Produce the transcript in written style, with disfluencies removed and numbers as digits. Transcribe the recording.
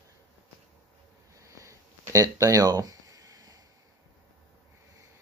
Että joo.